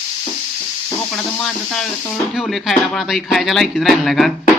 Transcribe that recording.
बोकडाचं मांज तळून ठेवले खायला, पण आता ही खायच्या लायकीच राहिलं नाही, कारण.